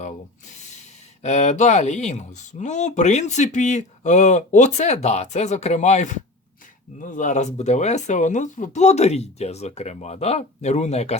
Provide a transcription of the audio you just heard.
Далі, Інгус. Ну, в принципі, оце да, це, зокрема, ну, зараз буде весело. Ну, плодоріддя, зокрема, да? Руна, яка